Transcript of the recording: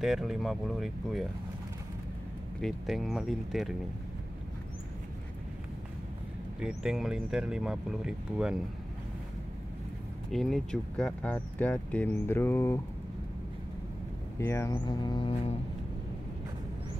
50.000 ya. Keriting melintir ini. Keriting melintir 50 ribuan. Ini juga ada dendro yang